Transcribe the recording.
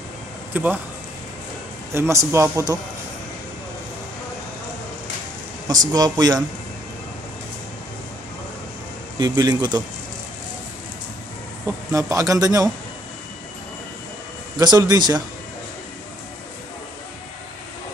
Diba? Eh, mas gwapo to. Mas gwapo yan. Bibiling ko to. Oh, napakaganda niya oh. Gasol din siya.